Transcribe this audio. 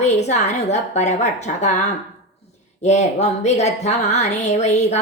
സാനുഗ പരപക്ഷകാം. ഏവം വിഗദ്ധമാനേ വൈ.